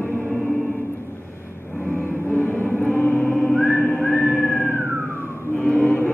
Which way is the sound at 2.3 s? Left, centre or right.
Left.